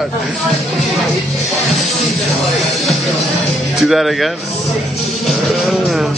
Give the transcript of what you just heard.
Do that again.